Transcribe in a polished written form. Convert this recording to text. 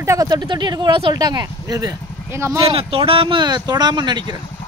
சொல்லிட்டாங்க, தொட்டு தொட்டு எடுக்க கூடாது சொல்லிட்டாங்க. எது? எங்க அம்மா. சரி, நான் தொடாம நடிக்கிறேன்.